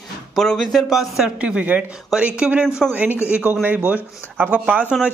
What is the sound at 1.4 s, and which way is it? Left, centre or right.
Speech, right.